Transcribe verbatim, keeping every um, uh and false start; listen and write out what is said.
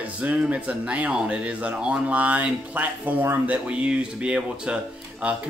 Zoom, it's a noun. It is an online platform that we use to be able to uh,